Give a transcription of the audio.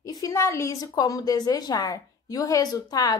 E finalize como desejar. E o resultado